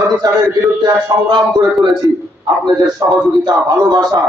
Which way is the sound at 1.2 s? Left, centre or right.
Right.